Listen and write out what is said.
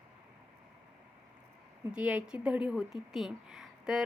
जी याची धडी होती ती. तर.